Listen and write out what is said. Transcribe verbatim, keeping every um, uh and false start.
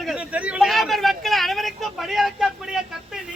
Bomber மக்கள் அனைவருக்கும் படியளக்கக்கூடிய கத்தை.